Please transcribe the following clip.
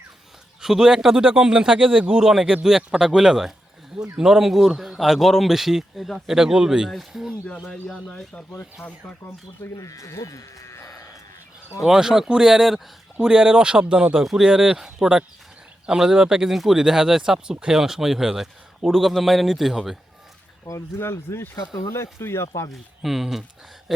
শুধু একটা দুইটা কমপ্লেন থাকে যে গুড় অনেকে দুই এক পাটা গলে যায়, নরম গুড় আর গরম বেশি, এটা গলবেই। চুন দেওয়া নাই, ইয়া নাই, তারপরে ঠান্ডা কম পড়তে কিনা হবে। অনেক সময় কুরিয়ারের অসাবধানতা, কুরিয়ারের প্রোডাক্ট আমরা যেভাবে প্যাকেজিং করি দেখা যায় চাপ চুপ খেয়ে অনেক সময় হয়ে যায়, ওটুকু আপনার মাইনে নিতেই হবে। অরিজিনাল জিনিস খাতে হলে একটু ইয়া পাবি। হুম হুম।